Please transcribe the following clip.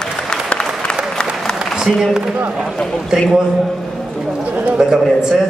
В синем трико на ковре С.